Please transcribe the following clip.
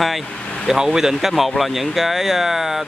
2. Thì họ quy định Cat 1 là những cái.